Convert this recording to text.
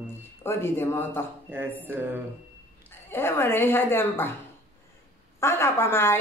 Obi dị m ụtọ. Yes. E nwere ihe dị mkpa anakwa m.